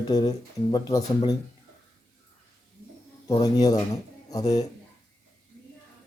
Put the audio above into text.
ഒരു inverter assembling തുടങ്ങിയതാണ്. അത്.